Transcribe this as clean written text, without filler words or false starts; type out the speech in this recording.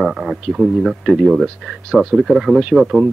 基本になっているようです。さあ、それから話は飛んで。